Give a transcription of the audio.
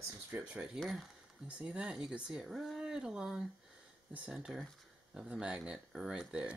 Some strips right here. You see that? You can see it right along the center of the magnet right there.